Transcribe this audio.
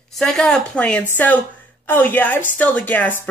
So I got a plan. So, oh yeah, I'm still the gas.